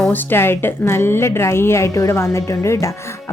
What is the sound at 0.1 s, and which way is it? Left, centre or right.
A woman's voice, left.